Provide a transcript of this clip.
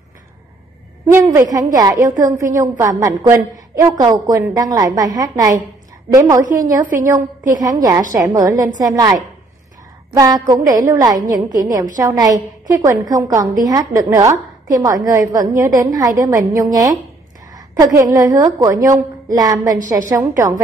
Nhưng vì khán giả yêu thương Phi Nhung và Mạnh Quỳnh, yêu cầu Quỳnh đăng lại bài hát này, để mỗi khi nhớ Phi Nhung thì khán giả sẽ mở lên xem lại. Và cũng để lưu lại những kỷ niệm sau này, khi Quỳnh không còn đi hát được nữa, thì mọi người vẫn nhớ đến hai đứa mình Nhung nhé. Thực hiện lời hứa của Nhung là mình sẽ sống trọn vẹn.